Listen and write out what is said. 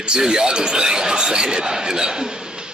Too. Y'all just think I say it, you know.